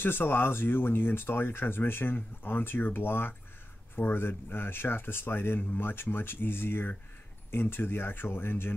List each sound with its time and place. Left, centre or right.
0.0 s speech: left